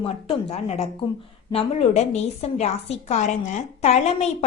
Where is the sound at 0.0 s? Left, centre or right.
Left.